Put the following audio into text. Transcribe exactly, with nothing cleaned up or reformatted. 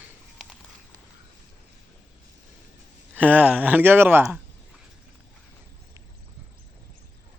হ্যাঁ, এখন কি করবা?